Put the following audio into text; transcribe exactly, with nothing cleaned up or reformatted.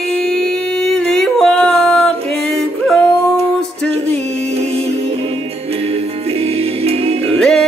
Walking close to thee.